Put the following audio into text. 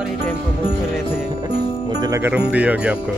ही tempo book कर लेते हैं। मुझे लगा रूम दिए होगी आपको।